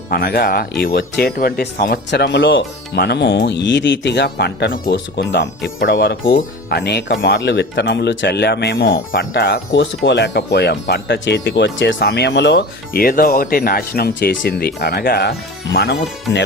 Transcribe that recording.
అనగా ఈ వచ్చేటువంటి సంవత్సరంలో మనము ఈ రీతిగా పంటను కోసుకుందాం. ఇప్పటి వరకు అనేక మార్లు విత్తనములు చల్లామేమో, పంట కోసుకోలేకపోయాం. పంట చేతికి వచ్చే సమయంలో ఏదో ఒకటి నాశనం చేసింది. అనగా మనము